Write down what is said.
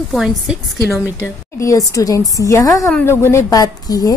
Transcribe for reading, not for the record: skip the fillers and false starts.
0.6 kilometre. Dear students, यहाँ हम लोगों ने बात की है।